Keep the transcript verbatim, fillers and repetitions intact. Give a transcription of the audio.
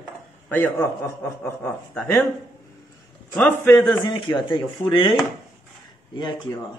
Aí, ó, ó, ó, ó, ó, tá vendo? Uma fendazinha aqui, ó. Até aí, eu furei. E aqui, ó.